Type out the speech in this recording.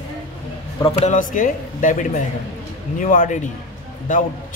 Profit and loss के debit में आएगा। New RDD, doubt.